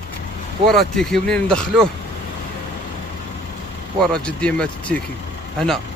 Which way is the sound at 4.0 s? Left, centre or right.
Centre.